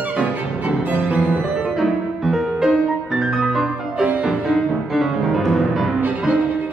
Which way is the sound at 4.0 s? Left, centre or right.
Right.